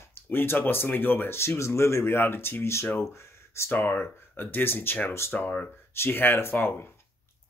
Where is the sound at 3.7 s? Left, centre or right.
Left.